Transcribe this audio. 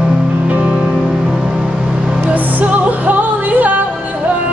You're so holy, holy, holy.